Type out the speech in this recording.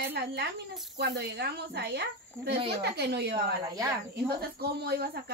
Las láminas, cuando llegamos allá, resulta que no llevaba la llave. Entonces, ¿cómo iba a sacar?